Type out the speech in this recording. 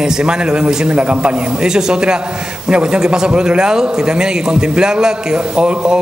De semana, lo vengo diciendo en la campaña. Eso es una cuestión que pasa por otro lado, que también hay que contemplarla, que